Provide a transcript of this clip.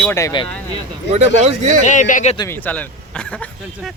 कुठे आहे बॅग? गोट्या, बॉल्स घे. बॅग घ्या तुम्ही, चालेल.